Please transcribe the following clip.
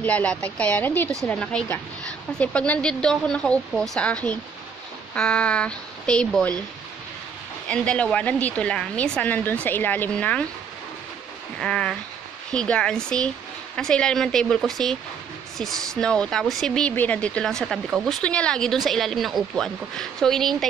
Naglalatag. Kaya nandito sila nakahiga. Kasi pag nandito ako nakaupo sa aking table, ang dalawa nandito lang. Minsan nandun sa ilalim ng higaan nasa ilalim ng table ko si Snow. Tapos si Bibi nandito lang sa tabi ko. Gusto niya lagi dun sa ilalim ng upuan ko. So iniintay